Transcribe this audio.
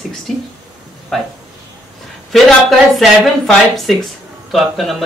65। फिर आपका है 756, तो आपका नंबर।